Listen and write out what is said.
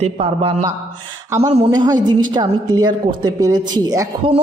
পারবা না। আমার মনে হয় জিনিসটা আমি ক্লিয়ার করতে পেরেছি। এখনও।